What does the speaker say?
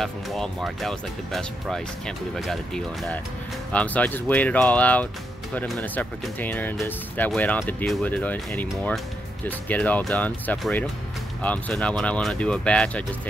From Walmart. That was like the best price. Can't believe I got a deal on that. So I just weighed it all out, put them in a separate container, and this that way I don't have to deal with it anymore. Just get it all done, separate them. So now when I want to do a batch, I just take